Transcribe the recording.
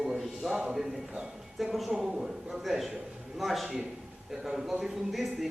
Доларів за 1 гектар. Це про що говорить? Про те, що наші, як кажуть, латифундисти,